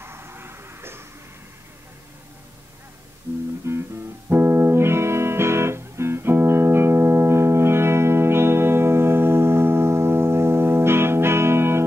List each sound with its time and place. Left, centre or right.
0.0 s vehicle: right
3.3 s music: right